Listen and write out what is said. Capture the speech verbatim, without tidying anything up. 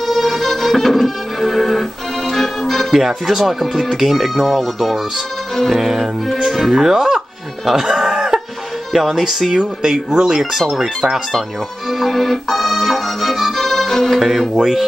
Yeah, if you just want to complete the game, ignore all the doors. And yeah! Uh, yeah, when they see you, they really accelerate fast on you. Okay, wait.